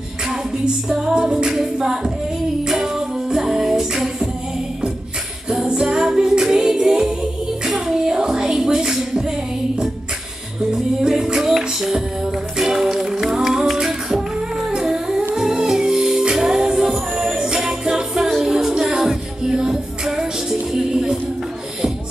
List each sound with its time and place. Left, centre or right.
0.8 s music: centre
5.5 s music: centre
10.7 s music: centre
14.7 s humming: centre
15.3 s music: centre
17.6 s jingle bell: centre
18.4 s music: centre
19.5 s music: centre